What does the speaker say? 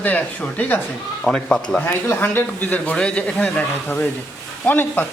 100, ঠিক আছে, অনেক পাতলা। হ্যাঁ, এগুলো 100 বীজের গরু। এই যে এখানে দেখাইতে হবে, এই যে অনেক পাতলা।